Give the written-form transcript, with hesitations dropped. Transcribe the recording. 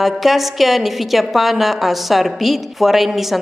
Mahakasika ny fikapana hazo sarobidy voarain'ny.